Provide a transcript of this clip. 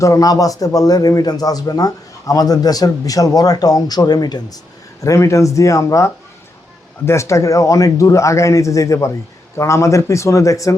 না বাঁচতে পারলে রেমিটেন্স আসবে না। আমাদের দেশের বিশাল বড় একটা অংশ রেমিটেন্স। রেমিটেন্স দিয়ে আমরা দেশটাকে অনেক দূর আগায় নিতে যেতে পারি। কারণ আমাদের পিছনে দেখছেন।